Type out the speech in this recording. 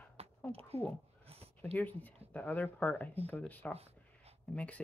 Oh, cool. So here's the other part, I think, of the sock. It makes it